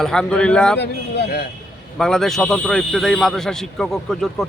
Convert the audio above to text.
আলহামদুলিল্লাহ, বাংলাদেশ স্বতন্ত্র ইবতেদায়ী মাদ্রাসা শিক্ষক ঐক্য জোট।